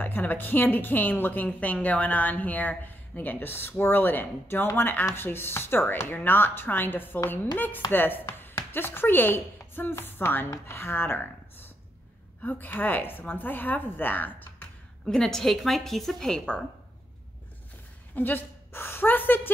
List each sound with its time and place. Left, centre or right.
0.0 s a woman's voice: left
12.4 s a woman's voice: left
15.0 s a woman's voice: centre
18.1 s a woman's voice: left